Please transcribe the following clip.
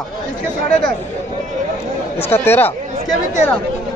इसके 10.5। इसका 13। इसके भी 13।